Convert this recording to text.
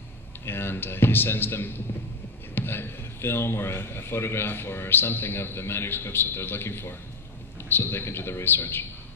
And he sends them a film or a photograph or something of the manuscripts that they're looking for so they can do the research.